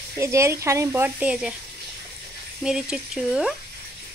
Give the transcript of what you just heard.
ये जेरी खाने में बहुत तेज है मेरी चुच्चू।